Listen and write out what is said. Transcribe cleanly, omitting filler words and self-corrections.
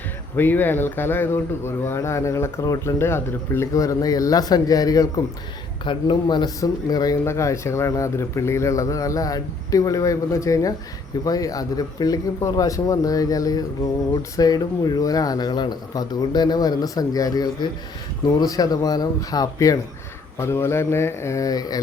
അപ്പോൾ ഈ വേനൽക്കാലം ആയതുകൊണ്ട് ഒരുപാട് ആനകളൊക്കെ റോട്ടിലുണ്ട്. അതിരപ്പള്ളിക്ക് വരുന്ന എല്ലാ സഞ്ചാരികൾക്കും കണ്ണും മനസ്സും നിറയുന്ന കാഴ്ചകളാണ് അതിരപ്പള്ളിയിലുള്ളത്. നല്ല അടിപൊളി വൈബെന്ന് വെച്ച് കഴിഞ്ഞാൽ ഇപ്പോൾ ഈ അതിരപ്പള്ളിക്ക് ഇപ്പോൾ ഒരു പ്രാവശ്യം വന്നു കഴിഞ്ഞാൽ റോഡ് സൈഡ് മുഴുവൻ ആനകളാണ്. അപ്പോൾ അതുകൊണ്ട് തന്നെ വരുന്ന സഞ്ചാരികൾക്ക് 100% ഹാപ്പിയാണ്. അതുപോലെ തന്നെ.